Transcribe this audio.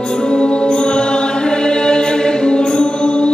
Waheguru.